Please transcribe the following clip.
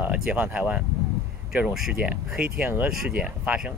解放台湾这种事件，黑天鹅事件发生。